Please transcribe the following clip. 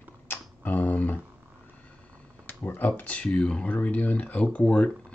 We're up to, what are we doing? Oakwort.